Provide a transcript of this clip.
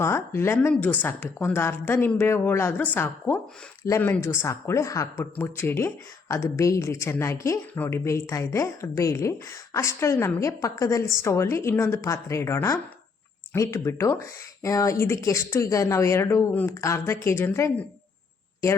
Lemon juice ಹಾಕಬೇಕು. ಒಂದು ಅರ್ಧ ನಿಂಬೆ ಹೋಳಾದರೂ ಸಾಕು. ಲೆಮನ್ ಜ್ಯೂಸ್ ಹಾಕ್ಕೊಳ್ಳಿ. ಹಾಕ್ಬಿಟ್ಟು ಮುಚ್ಚಿಡಿ. ಅದು ಬೇಯಲಿ ಚೆನ್ನಾಗಿ. ನೋಡಿ, ಬೇಯ್ತಾ ಇದೆ. ಅದು ಬೇಯಲಿ. ಅಷ್ಟರಲ್ಲಿ ನಮಗೆ ಪಕ್ಕದಲ್ಲಿ ಸ್ಟೌವಲ್ಲಿ ಇನ್ನೊಂದು ಪಾತ್ರೆ ಇಡೋಣ. ಇಟ್ಬಿಟ್ಟು ಇದಕ್ಕೆ ಎಷ್ಟು, ಈಗ ನಾವು ಅರ್ಧ ಕೆಜಿ ಅಂದರೆ.